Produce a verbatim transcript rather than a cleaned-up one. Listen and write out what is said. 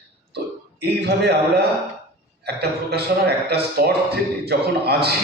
তো এইভাবে আমরা একটা প্রকাশনার একটা স্তর থেকে যখন আছি।